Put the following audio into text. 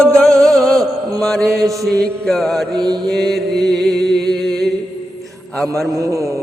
মারে শিকারিয়ে রে আমার।